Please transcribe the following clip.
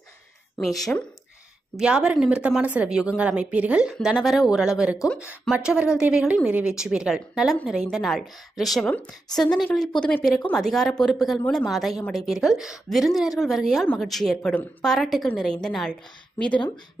மேஷம், வியாபார நிமித்தமான சில வியூகங்கள் அமைப்பீர்கள். தனவர ஓரளவு இருக்கும். மற்றவர்கள் தேவைகளை நிறைவேற்றுவீர்கள். நலம் நிறைந்த நாள். ரிஷபம், சிந்தனைகளில் புதுமை பிறக்கும். அதிகார பொறுப்புகள் மூலம் ஆதாயம் அடைவீர்கள். விருந்தினர்கள் வருகையால் மகிழ்ச்சி ஏற்படும். பாராட்டுகள் நிறைந்த நாள். மிதுனம்.